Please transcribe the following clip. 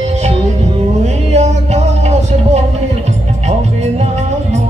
শুধুই আকাশ বলে হবে না।